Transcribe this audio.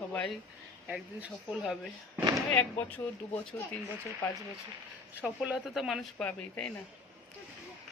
সবাই একদিন সফল হবে। 1 বছর, 2 বছর, 3 বছর, 5 বছর সফলতা তো মানুষ পাবেই, তাই না?